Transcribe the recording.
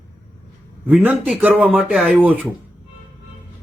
વિનંતી કરવા માટે આવ્યો છું.